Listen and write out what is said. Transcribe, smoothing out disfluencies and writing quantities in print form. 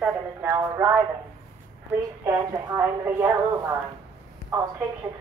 7 is now arriving. Please stand behind the yellow line. All tickets.